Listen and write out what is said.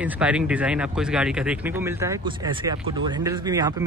Inspiring design आपको इस गाड़ी का देखने को मिलता है। कुछ ऐसे आपको डोर हैंडल्स भी यहाँ पे।